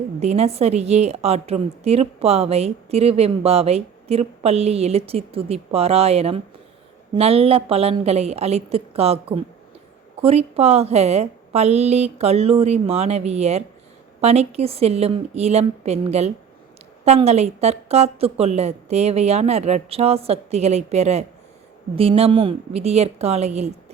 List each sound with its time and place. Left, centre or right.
0.2 s a woman's voice: right